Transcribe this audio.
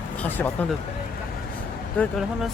다시 왔던 데들 하면서.